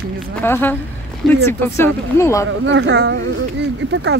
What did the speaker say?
Не знаю. Ага. Ну, типа, все, ну ладно. Ага, и показываю.